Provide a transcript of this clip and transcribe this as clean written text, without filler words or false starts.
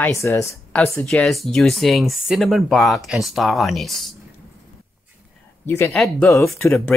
Spices, I would suggest using cinnamon bark and star anise. You can add both to the